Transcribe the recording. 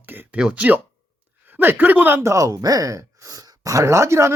되었지요. 네, 그리고 난 다음에 발락이라는